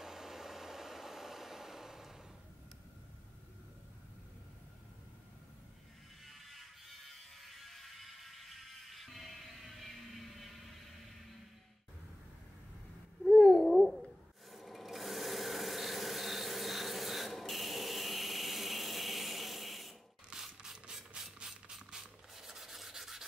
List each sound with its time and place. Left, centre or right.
0.0 s vehicle: centre
6.2 s mechanisms: centre
13.2 s babbling: centre
14.5 s filing: centre
20.3 s rub: centre
21.1 s ratchet: centre
21.9 s a sound: centre
22.3 s sanding: centre